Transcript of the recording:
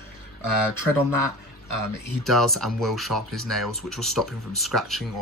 Tread on that, he does and will sharpen his nails, which will stop him from scratching.